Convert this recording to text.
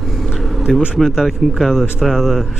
Eu vou experimentar aqui um bocado a estrada.